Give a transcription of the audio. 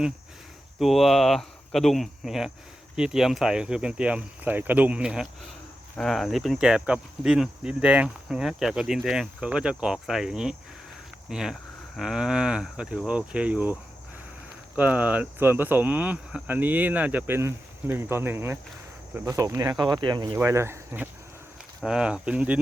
ตัวกระดุมนี่ฮะที่เตรียมใส่ก็คือเป็นเตรียมใส่กระดุมนี่ฮะ อันนี้เป็นแกบกับดินแดงนี่ฮะแกบกับดินแดงเขาก็จะกรอกใส่อย่างนี้ นี่ฮะ ก็ถือว่าโอเคอยู่ ก็ส่วนผสมอันนี้น่าจะเป็น1 ต่อ 1นะส่วนผสมเนี่ยเขาก็เตรียมอย่างนี้ไว้เลยนะ เป็นดิน